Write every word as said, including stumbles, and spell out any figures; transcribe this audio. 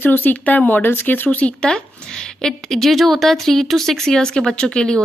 Through सीखता है, models के थ्रू सीखता है। इट ये जो होता है three to six years के बच्चों के लिए।